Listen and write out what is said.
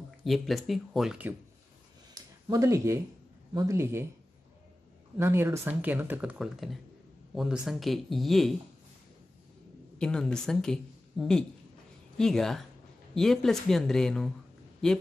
A plus B whole cube. ಮೊದಲಿಗೆ ನಾನು ಎರಡು ಸಂಖ್ಯೆಯನ್ನು ತೆಗೆದುಕೊಳ್ತೇನೆ. ಒಂದು ಸಂಖ್ಯೆ ಎ, ಇನ್ನೊಂದು ಸಂಖ್ಯೆ ಬಿ. ಈಗ A plus B ಅಂದರೆ ಏನು? ಎ.